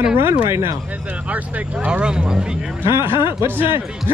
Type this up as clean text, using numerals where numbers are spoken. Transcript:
Run right now. That's the R-Spec. I run with my feet. Huh? Huh? What'd you say?